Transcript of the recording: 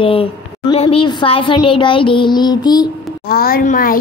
हमने अभी 500 वाली डील ली थी और।